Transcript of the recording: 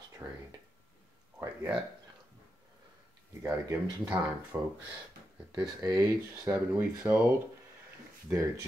Trained quite yet. You got to give them some time, folks. At this age, 7 weeks old, they're